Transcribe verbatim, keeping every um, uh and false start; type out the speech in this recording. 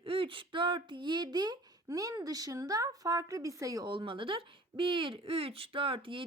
üç, dört, yedinin dışında farklı bir sayı olmalıdır. bir, üç, dört, yedi.